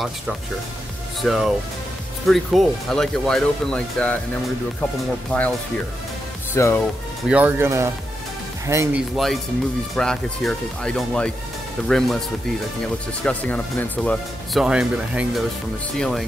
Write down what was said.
Structure. So it's pretty cool. I like it wide open like that. And then we're gonna do a couple more piles here. So we are gonna hang these lights and move these brackets here because I don't like the rimless with these. I think it looks disgusting on a peninsula. So I am gonna hang those from the ceiling.